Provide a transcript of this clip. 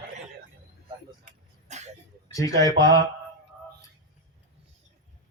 ठीक आहे, पहा.